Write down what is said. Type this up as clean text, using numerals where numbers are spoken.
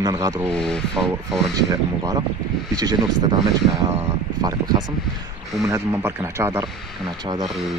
نغادروا فور انتهاء المباراة لتجنب اصطدامات مع الفريق الخصم. ومن هذا المنبر كنعتذر.